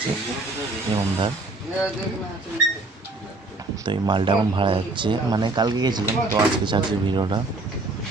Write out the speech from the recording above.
ইমামদার। তো এই মালটা এখন ভাড়া যাচ্ছে, মানে কালকে গেছিলাম, তো আজকে ছাড়ছি ভিডিওটা।